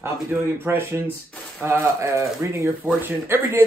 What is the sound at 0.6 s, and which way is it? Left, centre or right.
Speech, right.